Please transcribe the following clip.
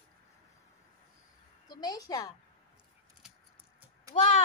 To Meisha. Wow!